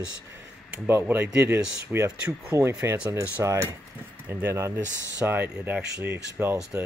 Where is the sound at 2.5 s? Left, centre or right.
Right.